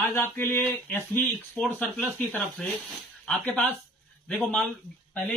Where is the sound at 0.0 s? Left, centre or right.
Left.